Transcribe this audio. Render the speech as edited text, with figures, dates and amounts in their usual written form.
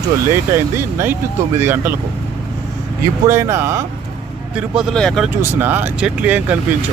Late అయింది, night 9 గంటలకు. ఇప్పుడైనా తిరుపతిలో ఎక్కడ చూసినా చెట్లు ఏం కనిపించవు.